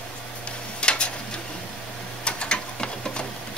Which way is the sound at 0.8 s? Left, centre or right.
Centre.